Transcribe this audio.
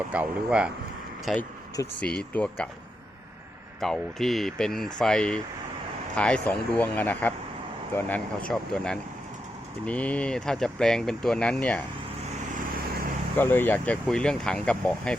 เก่าหรือว่าใช้ชุดสีตัวเก่า เก่าที่เป็นไฟ ท้ายสองดวงนะครับ ตัวนั้นเขาชอบตัวนั้น ทีนี้ถ้าจะแปลงเป็นตัวนั้นเนี่ย ก็เลยอยากจะคุยเรื่องถังกับเบาะให้